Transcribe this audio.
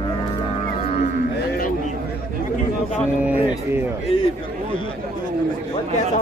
Sim, aqui, ó.